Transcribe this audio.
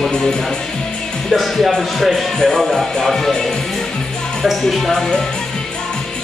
All the way down. Just have a stretch there, while we are down here. Let's push down here.